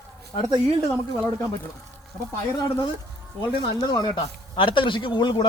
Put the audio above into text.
അടുത്ത ഈൽഡ് നമുക്ക് വിളവെടുക്കാൻ പറ്റണം. അപ്പോൾ പയർ നടുന്നത് ഓൾറെഡി നല്ലതുമാണ് കേട്ടോ. അടുത്ത കൃഷിക്ക് കൂടുതൽ ഗുണം.